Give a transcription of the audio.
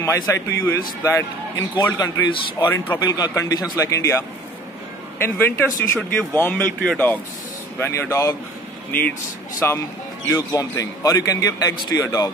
My side to you is that in cold countries or in tropical conditions like India, in winters you should give warm milk to your dogs when your dog needs some lukewarm thing, or you can give eggs to your dog.